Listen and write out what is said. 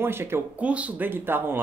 Este aqui é o curso de guitarra online.